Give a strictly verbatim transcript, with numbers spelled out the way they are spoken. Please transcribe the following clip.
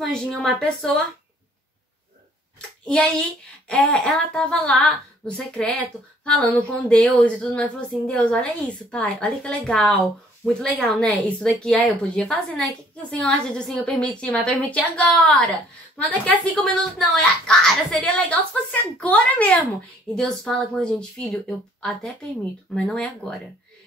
Anjinho é uma pessoa. E aí, é, ela tava lá no secreto, falando com Deus e tudo mais. Falou assim: Deus, olha isso, pai, olha que legal. Muito legal, né? Isso daqui, aí eu podia fazer, né? O que, que o Senhor acha de o Senhor permitir? Mas permitir agora. Não é daqui a cinco minutos, não. É agora. Seria legal se fosse agora mesmo. E Deus fala com a gente: filho, eu até permito, mas não é agora.